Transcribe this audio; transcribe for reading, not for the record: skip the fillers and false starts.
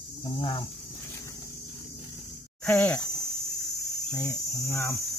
งามๆ แท้ นี่ งาม